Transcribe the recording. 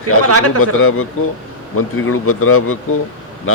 ಶಾಸಕರು ಭದ್ರಾಗಬೇಕು, ಮಂತ್ರಿಗಳು ಭದ್ರಾಗಬೇಕು.